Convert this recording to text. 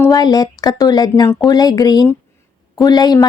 Wallet katulad ng kulay green, kulay